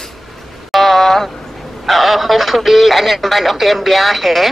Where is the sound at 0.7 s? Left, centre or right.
Centre.